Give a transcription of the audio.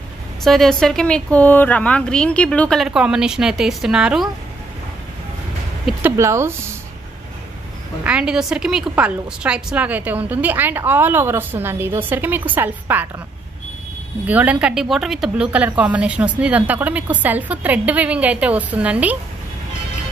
So ఇది వచ్చేసరికి మీకు రమా గ్రీన్కి blue colour combination అయితే ఇస్తున్నారు with blouse. And ఇది వచ్చేసరికి మీకు పళ్ళు స్ట్రైప్స్ లాగా అయితే ఉంటుంది and all over వస్తుందండి. ఇది వచ్చేసరికి మీకు self pattern, golden కడ్డీ border with blue colour combination వస్తుంది. ఇదంతా కూడా మీకు self thread weaving అయితే వస్తుందండి.